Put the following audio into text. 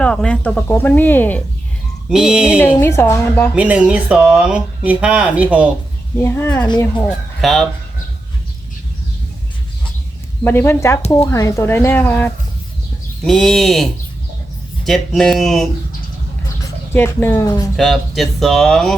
อกเนี่ยตัวประกบมันมี มี มีหนึ่งมีสองมันบ่ มีหนึ่งมีสองมีห้ามีหก มีห้ามีหก ครับ บัดนี้เพิ่นจับคู่ให้ตัวได้แน่ว่า มี71 71 ครับ72